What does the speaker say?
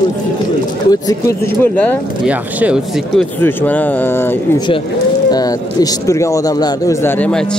32 33 bo'ldi, ha? Yaxshi, 32 33. Mana o'sha eshitib turgan odamlarni o'zlari ham aytish.